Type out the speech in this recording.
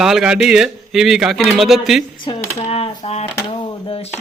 લાલ કાઢી છે એવી કાકીની મદદથી. 6, 7, 8, 9, 10.